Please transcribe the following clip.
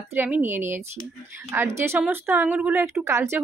আমি নিয়ে নিয়েছি। আর যে সমস্ত আঙুরগুলো একটু কালচে।